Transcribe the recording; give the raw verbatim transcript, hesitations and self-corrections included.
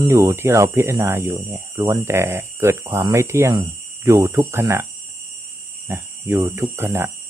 อยู่ที่เราพิจารณาอยู่เนี่ยล้วนแต่เกิดความไม่เที่ยงอยู่ทุกขณะ นะอยู่ทุกขณะ